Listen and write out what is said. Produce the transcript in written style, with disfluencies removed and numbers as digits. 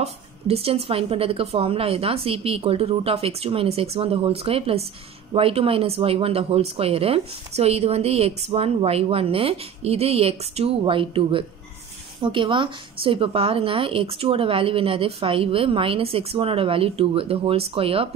Distance find பண்ணுறதுக்கு formula இதுதான்: CP equal to root of x2 minus x1 the whole square plus y2 minus y1 the whole square. So இது வந்து x1 y1, இது x2 y2, ஓகேவா? So இப்போ பாருங்கள், X டூவோட value என்னது? Five. Minus X ஒனோட value two, the whole square.